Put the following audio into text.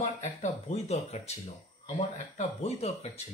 আমার একটা বই দরকার ছিল। আমার একটা বই দরকার ছিল।